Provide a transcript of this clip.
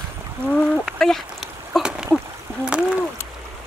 Ôi da.